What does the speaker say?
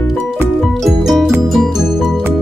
(no speech)